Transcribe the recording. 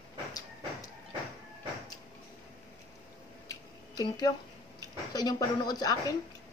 Thank you sa inyong panunood sa akin.